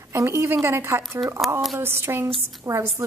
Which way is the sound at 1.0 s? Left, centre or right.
Centre.